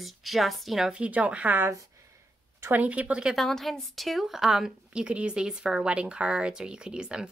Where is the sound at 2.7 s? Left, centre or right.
Right.